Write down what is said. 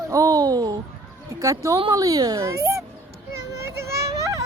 Oo, dikkatli olmalıyız.